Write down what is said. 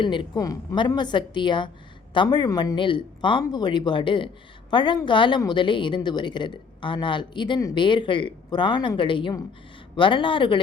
நிற்கும் மர்ம சக்தியா? தமிழ் மண்ணில் பாம்பு வழிபாடு பழங்காலம் முதலே இருந்து வருகிறது. ஆனால் இதன் வேர்கள் புராணங்களையும் வரலாறுகளையும்.